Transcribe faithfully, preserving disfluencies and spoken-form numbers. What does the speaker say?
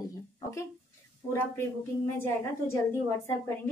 है। ओके, पूरा pre booking में जाएगा, तो जल्दी व्हाट्सएप करेंगे।